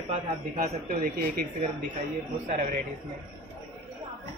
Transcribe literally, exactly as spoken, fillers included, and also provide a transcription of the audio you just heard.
पास आप दिखा सकते हो, देखिए एक एक से कर दिखाइए, बहुत सारा वैरायटी इसमें।